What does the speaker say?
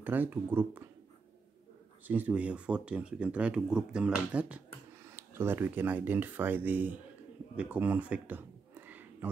Try to group, since we have four terms, we can try to group them like that so that we can identify the common factor. Now.